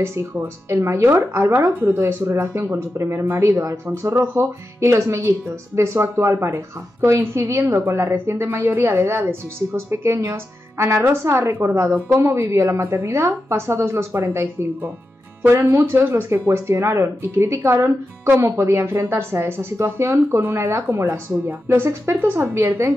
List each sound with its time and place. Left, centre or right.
0.0 s a woman's voice: right
4.1 s a woman's voice: right
4.7 s a woman's voice: right
12.6 s a woman's voice: right
22.5 s a woman's voice: right